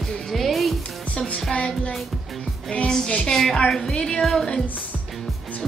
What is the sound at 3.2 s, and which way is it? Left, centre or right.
Speech, centre.